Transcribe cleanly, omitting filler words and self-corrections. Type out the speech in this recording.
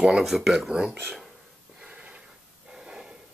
One of the bedrooms.